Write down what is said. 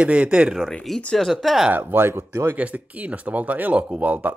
TV-terrori. Itse asiassa tämä vaikutti oikeasti kiinnostavalta elokuvalta.